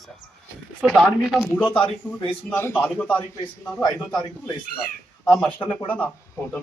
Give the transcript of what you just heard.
So దాని మీద 3వ తారీఖు వేస్తున్నారు, 4వ తారీఖు వేస్తున్నారు, 5వ తారీఖు వేస్తున్నారు. ఆ మస్టర్లు కూడా నాకు ఫోటోలు.